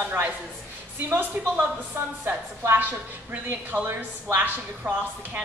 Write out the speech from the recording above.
Sunrises. See, most people love the sunsets, a flash of brilliant colors splashing across the